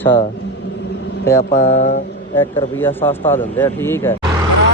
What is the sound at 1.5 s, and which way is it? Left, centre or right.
Mantra, left.